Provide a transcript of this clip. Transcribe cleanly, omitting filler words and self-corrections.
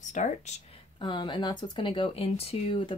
starch, and that's what's going to go into the